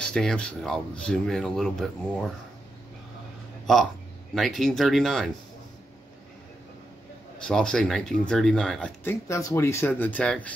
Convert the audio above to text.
Stamps, and I'll zoom in a little bit more. Ah, 1939. So I'll say 1939. I think that's what he said in the text.